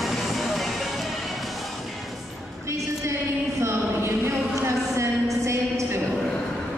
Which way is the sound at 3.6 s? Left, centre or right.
Right.